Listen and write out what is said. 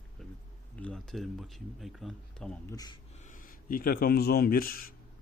Düzeltelim bakayım, ekran tamamdır. İlk rakamımız 11.